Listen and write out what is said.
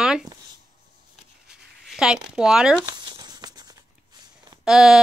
Type water.